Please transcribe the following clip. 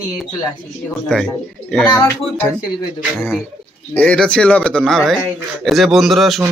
নিয়ে চলে আসি। তাই? মানে আমার খুব সেল করে দেবো। হ্যাঁ। এটা সেল হবে তো না ভাই? এই যে বন্ধুরা।